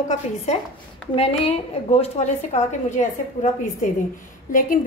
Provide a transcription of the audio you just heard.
का पीस है। मैंने गोश्त वाले से कहा कि मुझे ऐसे पूरा पीस दे दें, लेकिन।